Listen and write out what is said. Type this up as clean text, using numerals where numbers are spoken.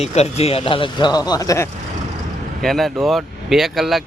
નીકળજી અડાલજ જવા માટે. એને 1.5-2 કલાક.